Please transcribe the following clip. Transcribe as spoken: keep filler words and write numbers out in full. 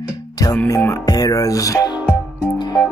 Tell me my errors.